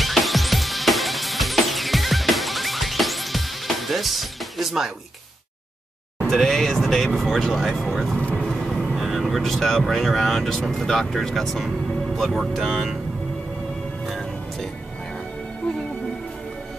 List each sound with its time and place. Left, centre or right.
0.0 s music: centre
6.2 s speech: centre
8.3 s vehicle: centre
8.7 s speech: centre
14.0 s music: centre